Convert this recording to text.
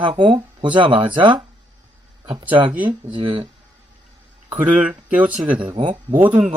하고 보자마자 갑자기 이제 그를 깨우치게 되고 모든